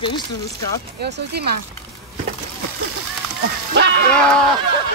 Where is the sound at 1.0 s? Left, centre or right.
Right.